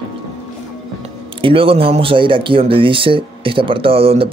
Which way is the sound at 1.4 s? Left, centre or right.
Right.